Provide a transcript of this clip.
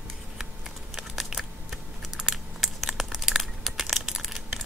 (no speech)